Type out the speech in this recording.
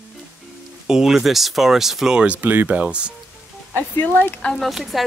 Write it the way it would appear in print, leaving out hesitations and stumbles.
All of this forest floor is bluebells. I feel like I'm most excited.